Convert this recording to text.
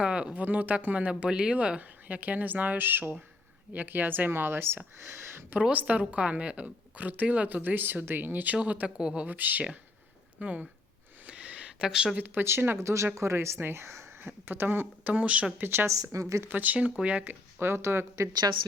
Воно так мене боліло, як я не знаю що, як я займалася. Просто руками крутила туди-сюди. Нічого такого взагалі. Ну, так що відпочинок дуже корисний. Тому що під час відпочинку, як під час.